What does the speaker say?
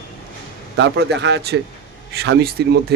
তারপরে দেখা যাচ্ছে স্বামী স্ত্রীর মধ্যে।